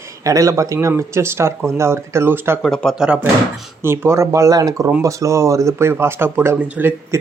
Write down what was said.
இடையில பார்த்தீங்கன்னா Mitchell Stark வந்து அவர்கிட்ட லூஸ் ஸ்டாக் விட பார்த்தாரு. அப்போ நீ போடுற பால்லாம் எனக்கு ரொம்ப ஸ்லோவாக வருது, போய் ஃபாஸ்ட்டாக போடு அப்படின்னு சொல்லி.